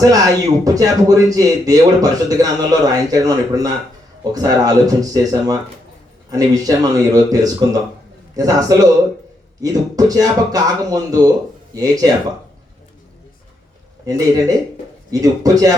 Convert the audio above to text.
అసలు ఈ ఉప్పు చేప గురించి దేవుడు పరిశుద్ధ గ్రంథంలో రాయించడం మనం ఎప్పుడన్నా ఒకసారి ఆలోచించి చేసామా అనే విషయం మనం ఈరోజు తెలుసుకుందాం. అసలు ఇది ఉప్పు చేప కాకముందు ఏ చేప అండి? ఏంటండి ఇది ఉప్పు చేప?